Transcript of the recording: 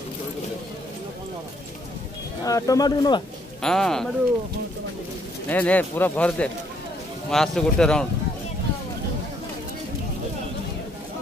Tomato ନେବା। ହଁ। Tomato, ହଁ, ଟମାଟୋ। ନେ ନେ, ପୁରା ଭର ଦେ। ମୁଁ ଆସୁଛି ଗୋଟେ ରାଉଣ୍ଡ।